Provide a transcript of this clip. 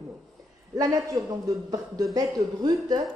La nature donc de bête brute.